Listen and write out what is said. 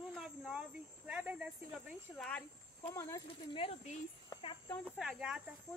199, Kleber da Silva Ventilari, comandante do primeiro BIS, capitão de fragata,